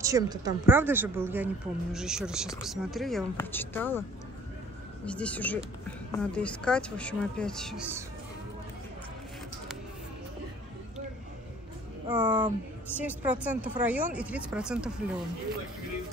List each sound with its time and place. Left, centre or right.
0.0 s speech: centre
5.0 s speech: centre
12.1 s speech: centre